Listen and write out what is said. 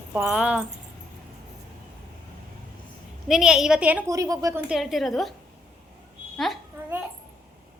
ಪಾ, ನೀನು ಇವತ್ತೇನು ಊರಿಗೆ ಹೋಗ್ಬೇಕು ಅಂತ ಹೇಳ್ತಿರೋದು? ಹಾಂ. ಅದೇ.